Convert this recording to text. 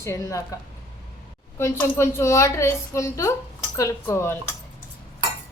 ఇందాక కొంచెం కొంచెం వాటర్ వేసుకుంటూ కలుపుకోవాలి.